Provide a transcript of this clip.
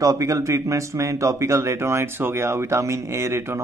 Topical treatments में topical retinoids हो गया, विटामिन ए।